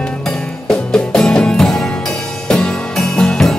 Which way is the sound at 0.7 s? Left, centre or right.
Centre.